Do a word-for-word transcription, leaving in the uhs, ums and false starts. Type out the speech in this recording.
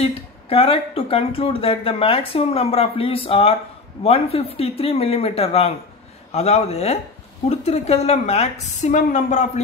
It correct to conclude that the maximum number of leaves are one fifty three millimeter long? அதாவது கொடுத்துருக்கிறதுல maximum number of.